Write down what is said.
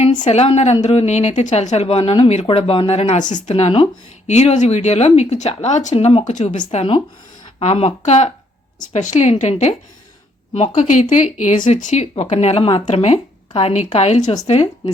Friends, ఎలా ఉన్నారు అందరూ? నేనైతే చాలా చాలా బాగున్నాను. మీరు కూడా బాగున్నారని ఆశిస్తున్నాను. ఈరోజు వీడియోలో మీకు చాలా చిన్న మొక్క చూపిస్తాను. ఆ మొక్క స్పెషల్ ఏంటంటే, మొక్కకైతే ఏజ్ వచ్చి ఒక నెల మాత్రమే, కానీ కాయలు చూస్తే.